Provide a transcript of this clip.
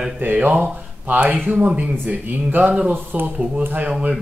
할 때요. by human beings, 인간으로서 도구 사용을.